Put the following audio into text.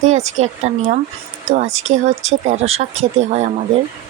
আজকে একটা নিয়ম। তো আজকে হচ্ছে 13 শাক খেতে হয় আমাদের।